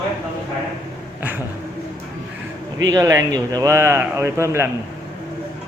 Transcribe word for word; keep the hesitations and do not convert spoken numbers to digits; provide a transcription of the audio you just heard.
เราไม่ขายนะ ของพี่ก็แรงอยู่แต่ว่าเอาไปเพิ่มแรม